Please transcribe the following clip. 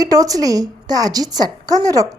टोचली तर आजी चटकन रक्त.